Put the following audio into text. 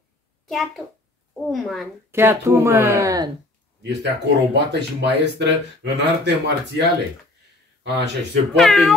Catwoman. Catwoman. Este acrobată și maestră în arte marțiale. Așa, și se poate.